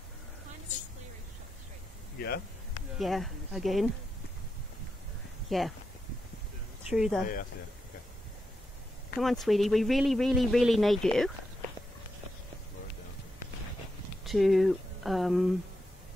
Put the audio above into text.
Kind of a clearish shot straight. Yeah? Yeah, again. Yeah. Through the... Yeah, okay. Come on, sweetie. We really, really, really need you to